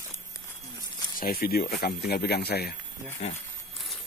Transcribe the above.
Saya video rekam, tinggal pegang saya. Ya. Nah.